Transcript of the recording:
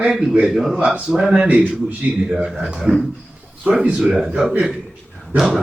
နဲ့တူပဲကျွန်တော်တို့ကစွဲလမ်းတွေတခုရှိနေတာကကျတော့စွဲပြီဆိုတာရောက်တဲ့ရောက်လာ။